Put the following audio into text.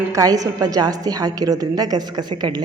ಕಾಯಿ ಸ್ವಲ್ಪ ಜಾಸ್ತಿ ಹಾಕಿರೋದ್ರಿಂದ ಗಸಗಸೆ ಕಡಲೆ.